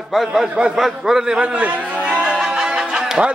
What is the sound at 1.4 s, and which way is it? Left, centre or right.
Speech, right.